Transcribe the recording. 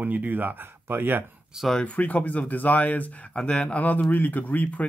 When you do that. But yeah, so 3 copies of Desires, and then another really good reprint.